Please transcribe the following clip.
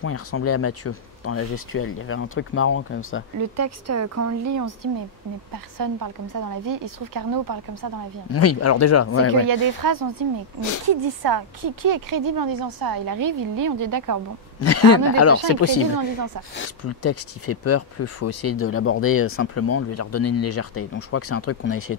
Il ressemblait à Mathieu dans la gestuelle, il y avait un truc marrant comme ça. Le texte, quand on le lit, on se dit mais personne parle comme ça dans la vie. Il se trouve qu'Arnaud parle comme ça dans la vie. Oui, alors déjà, C'est qu'il y a des phrases, on se dit mais qui dit ça? Qui est crédible en disant ça? Il arrive, il lit, on dit d'accord, bon. Arnaud Alors c'est possible. En disant ça. Plus le texte il fait peur, plus il faut essayer de l'aborder simplement, de lui redonner une légèreté. Donc je crois que c'est un truc qu'on a essayé.